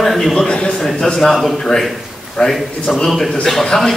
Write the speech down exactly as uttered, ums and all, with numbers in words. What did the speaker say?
And you look at this and it does not look great, right? It's a little bit disappointing. How many